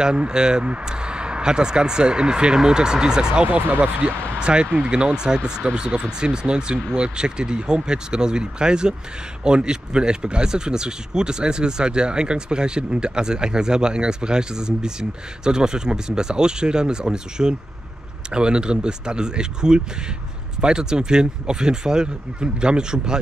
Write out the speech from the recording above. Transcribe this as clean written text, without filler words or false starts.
Dann hat das Ganze in den Ferien montags und dienstags auch offen, aber für die Zeiten, die genauen Zeiten, das ist glaube ich sogar von 10 bis 19 Uhr, checkt ihr die Homepage, genauso wie die Preise. Und ich bin echt begeistert, finde das richtig gut. Das Einzige ist halt der Eingangsbereich hinten, also der Eingang selber, Eingangsbereich, das ist ein bisschen, sollte man vielleicht mal ein bisschen besser ausschildern, ist auch nicht so schön. Aber wenn du drin bist, dann ist es echt cool. Weiter zu empfehlen, auf jeden Fall. Wir haben jetzt schon ein paar